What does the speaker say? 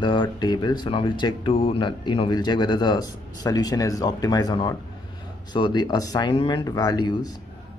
The table. So now we'll check to, we'll check whether the solution is optimized or not. So the assignment values.